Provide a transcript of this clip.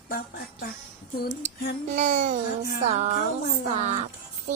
ตบอัตตาหุนหัน หนึ่งสองสาม